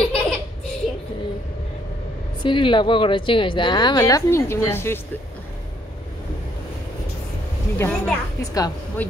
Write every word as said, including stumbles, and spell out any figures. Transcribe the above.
Siri lapa kora chinga shida. Ah, lap ning ji mo shushtu. Iska mo.